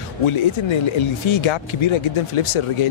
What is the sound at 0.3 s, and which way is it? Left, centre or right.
Speech, left.